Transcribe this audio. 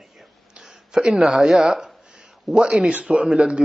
فإنها ياء وإن استعملت.